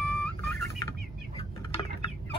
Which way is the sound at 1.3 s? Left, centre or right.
Centre.